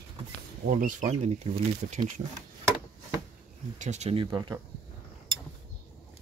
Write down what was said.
If all is fine, then you can release the tensioner and test your new belt out.